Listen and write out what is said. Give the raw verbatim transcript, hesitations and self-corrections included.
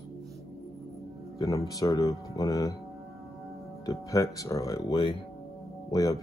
Then I'm sort of gonna, the pecs are like way, way up.